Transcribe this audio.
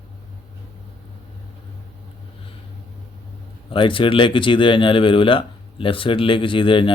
Right സൈഡിലേക്ക് ചെയ്ത് കഴിഞ്ഞാൽ വരില്ല, ലെഫ്റ്റ് സൈഡിലേക്ക് ചെയ്ത് കഴിഞ്ഞാൽ.